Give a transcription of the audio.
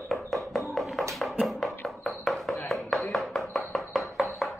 Này thế.